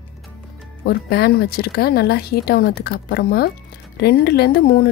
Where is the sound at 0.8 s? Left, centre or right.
Left.